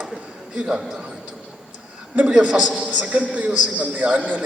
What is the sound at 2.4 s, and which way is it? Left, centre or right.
A man's voice, right.